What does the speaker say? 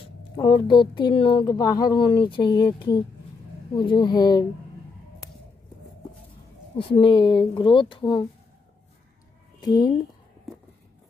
और 2-3 नोड बाहर होनी चाहिए कि वो जो है उसमें ग्रोथ हो। 3।